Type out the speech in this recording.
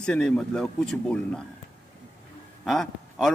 से नहीं मतलब कुछ बोलना है। हाँ, और।